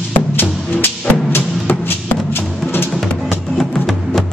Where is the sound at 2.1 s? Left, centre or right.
Left.